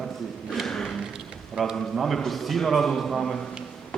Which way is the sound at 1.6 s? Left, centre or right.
Right.